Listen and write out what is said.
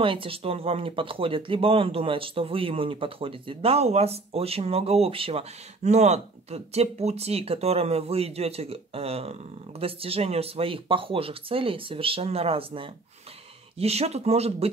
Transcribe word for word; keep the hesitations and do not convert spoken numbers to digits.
Думаете, что он вам не подходит, либо он думает, что вы ему не подходите. Да, у вас очень много общего, но те пути, которыми вы идете э, к достижению своих похожих целей, совершенно разные. Еще тут может быть